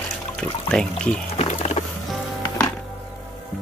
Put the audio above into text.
Tuh, tangki.